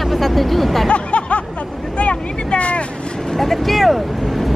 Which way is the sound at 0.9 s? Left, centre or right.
Left.